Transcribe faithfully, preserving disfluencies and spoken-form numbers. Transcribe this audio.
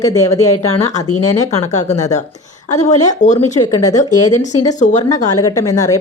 ദേവതയായിട്ടാണ് അഥീനനെ കണക്കാക്കുന്നത്. അതുപോലെ ഓർമ്മിച്ചു വെക്കേണ്ടത്, ഏതൻസിന്റെ സുവർണ കാലഘട്ടം എന്നറിയ.